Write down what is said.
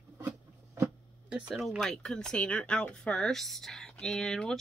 This little white container out first, and we'll